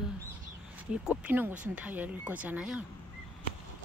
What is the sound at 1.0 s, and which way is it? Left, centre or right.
Speech, centre.